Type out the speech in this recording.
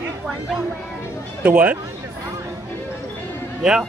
The what? Yeah.